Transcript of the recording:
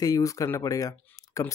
Use करना पड़ेगा। कम।